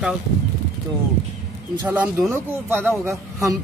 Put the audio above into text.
तो इंशाल्लाह हम दोनों को फ़ायदा होगा। हम।